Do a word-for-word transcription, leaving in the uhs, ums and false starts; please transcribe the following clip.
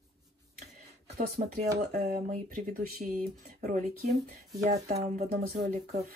Кто смотрел э, мои предыдущие ролики, я там в одном из роликов.